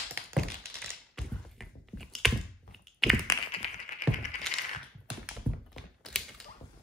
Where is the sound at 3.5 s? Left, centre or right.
Left.